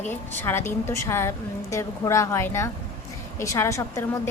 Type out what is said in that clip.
সারাদিন তো ঘোরা হয় না, এই সারা সপ্তাহের মধ্যে।